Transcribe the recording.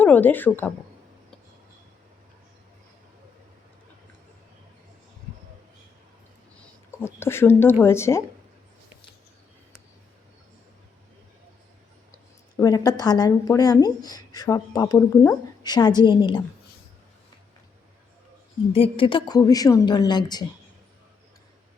রোদে শুকাবো। কত সুন্দর হয়েছে। এবার একটা থালার উপরে আমি সব পাঁপড়গুলো সাজিয়ে নিলাম। দেখতে তো খুবই সুন্দর লাগছে।